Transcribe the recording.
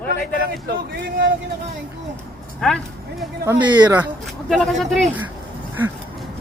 Wala tayong dalang itlog. Eh, yun nga lang kinakain ko. Ha? Pambira. Magdala ka sa tray.